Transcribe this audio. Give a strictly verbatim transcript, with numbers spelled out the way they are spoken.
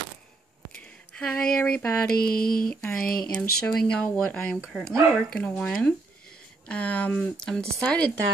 Hi everybody, I am showing y'all what I am currently working on. Um, I'm decided that.